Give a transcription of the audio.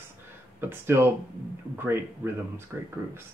But still great rhythms, great grooves.